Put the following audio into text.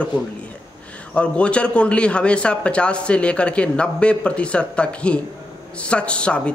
कुंडली है और गोचर कुंडली हमेशा 50 से लेकर के 90% तक ही सच साबित।